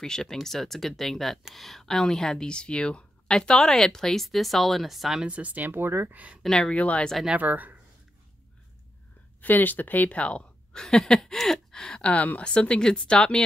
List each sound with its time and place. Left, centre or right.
0.0 s speech: centre
5.2 s speech: right
5.7 s speech: right
6.4 s speech: centre
6.7 s speech: left
7.3 s speech: right
9.4 s a woman's voice: left
10.8 s speech: centre
12.1 s speech: left